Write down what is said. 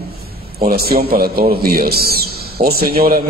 Oración para todos los días. Oh Señora.